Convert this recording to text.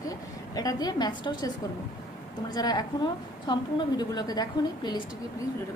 এটা দিয়ে ম্যাথসটাও শেষ করব। তোমরা যারা এখনও সম্পূর্ণ ভিডিওগুলোকে দেখোনি, প্লেলিস্টে গিয়ে প্লিজ ভিডিওটাকে।